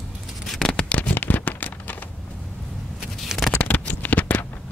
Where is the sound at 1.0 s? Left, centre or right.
Left.